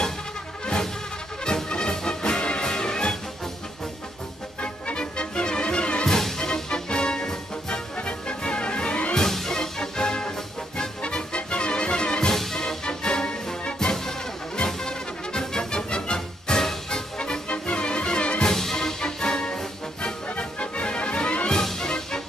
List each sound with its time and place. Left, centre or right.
1.4 s music: centre
4.6 s music: left
6.0 s music: centre; by 9.1 s left
9.1 s music: centre
12.3 s music: centre
17.2 s music: left
18.4 s music: centre
20.3 s music: left
21.5 s music: centre